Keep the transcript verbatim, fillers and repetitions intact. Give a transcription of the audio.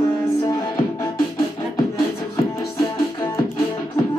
Опять ухаешься, как я.